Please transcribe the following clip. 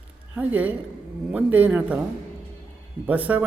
ಹಾಗೆ ಮುಂದೆ ಏನು ಹೇಳ್ತಾರೆ? ಬಸವ.